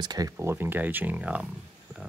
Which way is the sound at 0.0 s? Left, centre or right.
Right.